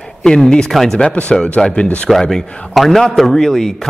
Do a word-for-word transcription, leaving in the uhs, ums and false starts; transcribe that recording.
In these kinds of episodes I've been describing are not the really